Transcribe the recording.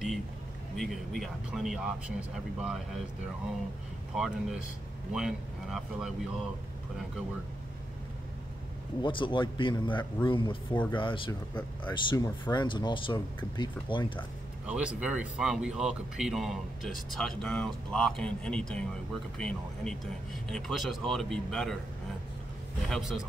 Deep. We got plenty of options. Everybody has their own part in this win, and I feel like we all put in good work. What's it like being in that room with four guys who I assume are friends and also compete for playing time? Oh, it's very fun. We all compete on just touchdowns, blocking, anything. Like, we're competing on anything, and it pushes us all to be better, and it helps us.